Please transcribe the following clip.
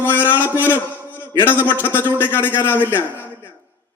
ഒരാളെ പോലും ഇടതുപക്ഷത്തെ ചൂണ്ടിക്കാണിക്കാനാവില്ല.